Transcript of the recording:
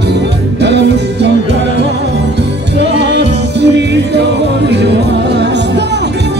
Kada muškom garava, da su.